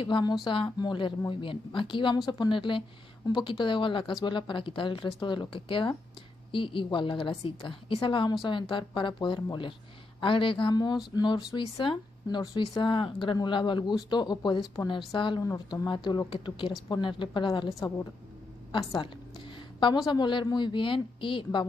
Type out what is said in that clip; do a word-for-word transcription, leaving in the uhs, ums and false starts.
Vamos a moler muy bien. Aquí vamos a ponerle un poquito de agua a la cazuela para quitar el resto de lo que queda y igual la grasita. Y se la vamos a aventar para poder moler. Agregamos Knorr Suiza, Knorr Suiza granulado al gusto, o puedes poner sal o Knorr tomate o lo que tú quieras ponerle para darle sabor a sal. Vamos a moler muy bien y vamos.